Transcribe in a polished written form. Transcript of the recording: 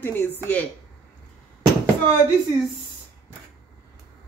Is here. So this is.